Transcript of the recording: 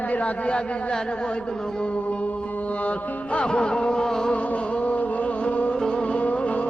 Bir adıya bizleri koydun oğul. Ah oğul.